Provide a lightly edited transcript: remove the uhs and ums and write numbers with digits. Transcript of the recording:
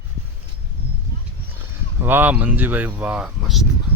વાહ મંજીભાઈ વાહ, મસ્ત.